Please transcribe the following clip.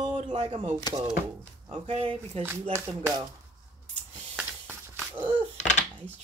Like a mofo, okay? Because you let them go. Ugh, nice.